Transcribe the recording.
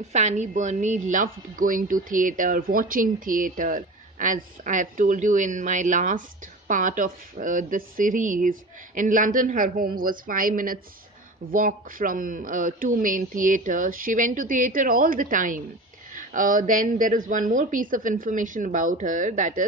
Fanny Burney loved going to theatre, watching theatre. As I have told you in my last part of this series, in London her home was 5 minutes walk from two main theatres. She went to theatre all the time. Then there is one more piece of information about her, that